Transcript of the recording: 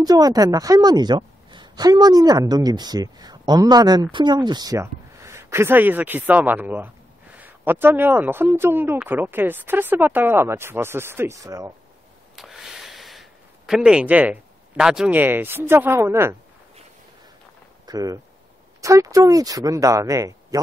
헌종한테는 할머니죠. 할머니는 안동김씨, 엄마는 풍영주씨야. 그 사이에서 기싸움하는 거야. 어쩌면 헌종도 그렇게 스트레스 받다가 아마 죽었을 수도 있어요. 근데 이제 나중에 신정황후는 그 철종이 죽은 다음에.